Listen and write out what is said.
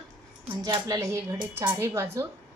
म्हणजे आपल्याला ही घडी चारही बाजू.